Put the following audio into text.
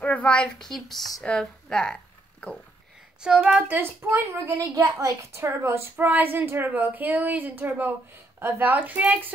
Revive keeps that. Go. So about this point, we're gonna get like Turbo Spryzen, Turbo Achilles, and Turbo Valtryek.